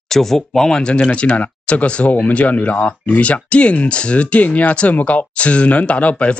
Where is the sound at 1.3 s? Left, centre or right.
Left.